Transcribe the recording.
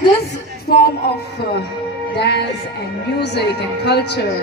This form of dance and music and culture.